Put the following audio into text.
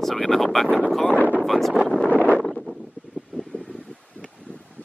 So we're going to hop back in the car and find some more.